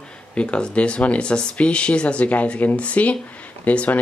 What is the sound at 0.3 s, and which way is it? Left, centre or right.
Speech, left.